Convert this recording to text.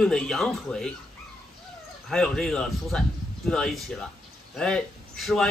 炖的羊腿，还有这个蔬菜炖到一起了。哎，吃完。